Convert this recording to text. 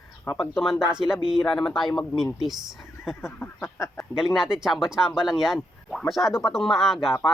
Kapag tumanda sila, bihira naman tayo magmintis. Galing natin, chamba-chamba lang yan. Masyado pa tong maaga.